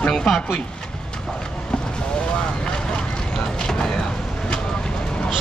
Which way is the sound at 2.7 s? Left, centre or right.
Left.